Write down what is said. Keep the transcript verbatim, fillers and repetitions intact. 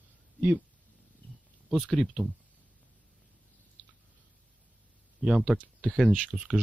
І постскриптум. Я вам так тихенечко скажу.